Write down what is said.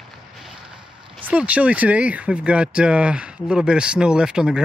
It's a little chilly today. We've got a little bit of snow left on the ground.